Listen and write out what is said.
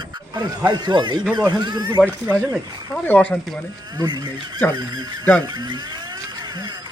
আরে ভাই চল, এইভাবে অশান্তি করে কি বাড়ির থেকে আসে নাকি? আরে অশান্তি মানে নুন নেই, চাল নেই, ডাল নেই।